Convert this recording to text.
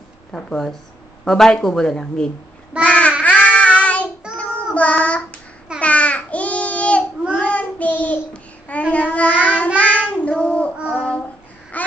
Tapos, o, Bahay Kubo na lang. Game. Bahay tubo, tait munti, ano nga man doon.